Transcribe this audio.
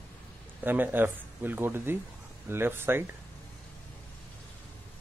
MAF will go to the left side.